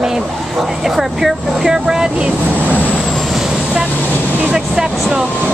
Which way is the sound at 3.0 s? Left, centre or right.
Centre.